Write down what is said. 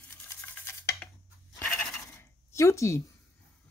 Juti.